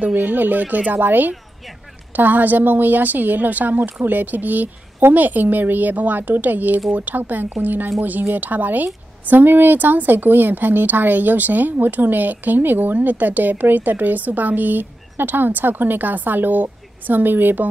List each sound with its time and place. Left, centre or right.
0.0 s speech: right